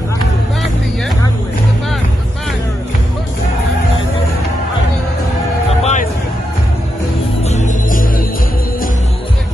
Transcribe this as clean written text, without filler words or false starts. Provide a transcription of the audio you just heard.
Family, yeah? The man. The bicycle.